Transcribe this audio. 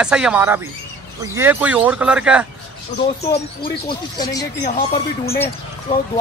ऐसा ही हमारा भी। तो ये कोई और कलर का है। तो दोस्तों हम पूरी कोशिश करेंगे कि यहाँ पर भी ढूंढें। तो।